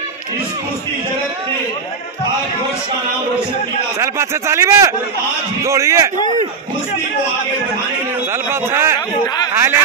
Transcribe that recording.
इस कुश्ती जगत में भारतवर्ष का नाम रोशन किया। चल पाछे चाली बे जोड़िए कुश्ती को आगे बढ़ाने में। चल पाछे।